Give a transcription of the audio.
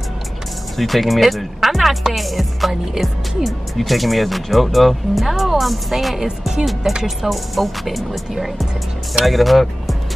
So you taking me as a... I'm not saying it's funny, it's cute. You taking me as a joke though? No, I'm saying it's cute that you're so open with your intentions. Can I get a hug?